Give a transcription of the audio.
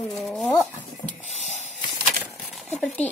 Dulu. Seperti